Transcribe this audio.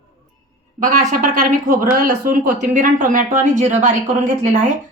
बघा, अशा प्रकारे मी खोबरं, लसूण, कोथिंबीर आणि टोमॅटो आणि जिरं बारीक करून घेतलेलं आहे.